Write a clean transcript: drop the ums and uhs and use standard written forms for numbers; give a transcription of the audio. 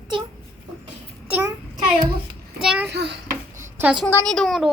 띵. 띵. 자, 여섯. 띵. 자, 순간이동으로.